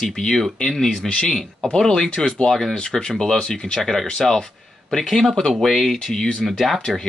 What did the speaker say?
CPU in these machines. I'll put a link to his blog in the description below so you can check it out yourself, but he came up with a way to use an adapter here.